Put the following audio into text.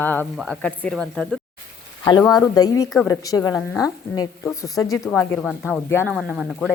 ಕಟ್ಟಿಸಿರುವಂಥದ್ದು. ಹಲವಾರು ದೈವಿಕ ವೃಕ್ಷಗಳನ್ನು ನೆಟ್ಟು ಸುಸಜ್ಜಿತವಾಗಿರುವಂತಹ ಉದ್ಯಾನವನವನ್ನು ಕೂಡ.